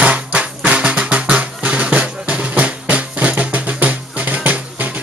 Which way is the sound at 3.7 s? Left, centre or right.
Right.